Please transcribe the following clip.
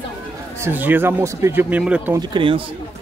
Esses dias a moça pediu pra mim moletom de criança.